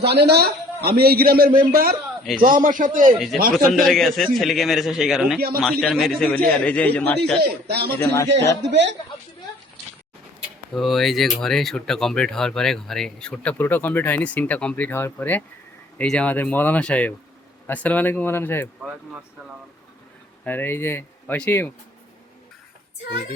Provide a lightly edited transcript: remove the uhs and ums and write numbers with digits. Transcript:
জানে না আমি এই গ্রামের মেম্বার। এই যে। চ আমার সাথে। এই যে প্রচন্ড রেগে আছে, ছেলেকে মেরেছে সেই কারণে, মাস্টার মেরেছে বলি। আর এই যে মাস্টার, এই যে মাস্টার। দিবে। তো এই যে ঘরে শ্যুটটা কমপ্লিট হওয়ার পরে, ঘরে শ্যুটটা পুরোটা কমপ্লিট হয়নি, সিনটা কমপ্লিট হওয়ার পরে এই যে আমাদের মৌলানা সাহেব। আসসালামু আলাইকুম মৌলানা সাহেব। আর এই যে অসীম।